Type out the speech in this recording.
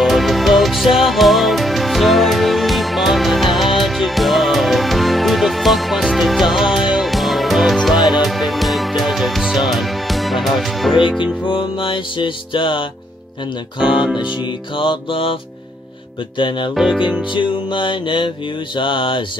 The folks at home, sorry to leave, Mama had to go. Who the fuck wants to die alone, all dried up in the desert sun? My heart's breaking for my sister and the calm that she called love. But then I look into my nephew's eyes.